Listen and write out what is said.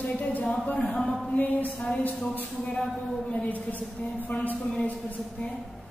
है जहाँ पर हम अपने सारे स्टॉक्स वगैरह को मैनेज कर सकते हैं, फंड्स को मैनेज कर सकते हैं।